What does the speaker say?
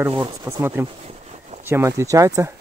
Fireworks. Посмотрим, чем отличается.